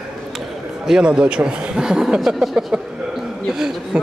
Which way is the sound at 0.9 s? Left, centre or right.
Centre.